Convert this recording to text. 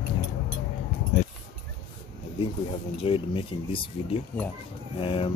I think we have enjoyed making this video.